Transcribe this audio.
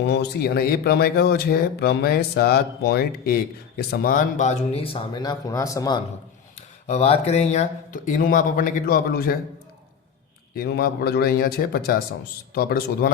ખૂણો સી. અને એ પ્રમેય કયો છે? પ્રમેય 7.1, કે સમાન બાજુની સામેના ખૂણા સમાન હોય. હવે વાત કરીએ અહીંયા તો એનું માપ આપણને કેટલું આપેલું છે? એનું માપ આપણા જોડે અહીંયા છે 50 અંશ. તો આપણે શોધવાના.